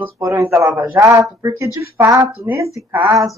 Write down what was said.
Nos porões da Lava Jato, porque, de fato, nesse caso,